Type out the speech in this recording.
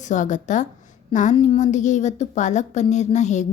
ಸ್ವಾಗತ. ನಾನು ನಿಮ್ಮೊಂದಿಗೆ ಇವತ್ತು ಪಾಲಕ್ ಪನ್ನೀರನ್ನ ಹೇಗೆ.